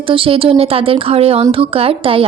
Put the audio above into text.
তো সেই জন্য তাদের ঘরে অন্ধকার, তাই।